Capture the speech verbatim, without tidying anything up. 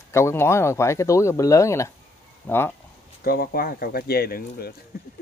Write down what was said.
Câu cá mối rồi phải cái túi bên lớn vậy nè. Đó. Có bắt quá câu cá chê đừng cũng được.